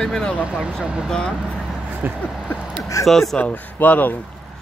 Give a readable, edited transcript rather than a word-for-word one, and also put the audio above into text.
Mən aparmışam buradan. Çox sağ olun. Var olun.